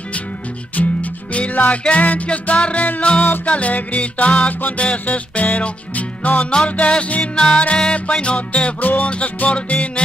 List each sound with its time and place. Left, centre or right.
0.8 s music: left
6.5 s music: left
8.8 s music: left
9.1 s music: left